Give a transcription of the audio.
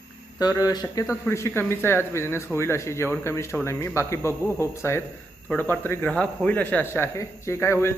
तर शक्यता थोडीशी कमीच आहे आज बिझनेस होईल अशी. जेवण कमीच ठेवलं मी, बाकी बघू, होप्स आहेत थोडंफार तरी ग्राहक होईल अशी आशा आहे. जे काय होईल.